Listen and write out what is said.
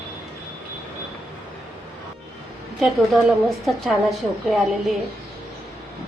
त्या दुधाला मस्त छान अशी उकळी आलेली आहे.